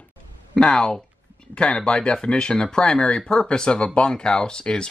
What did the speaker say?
Now, kind of by definition, the primary purpose of a bunkhouse is